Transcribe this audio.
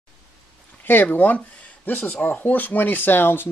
Hey everyone, this is our Hoarse Whinny Sounds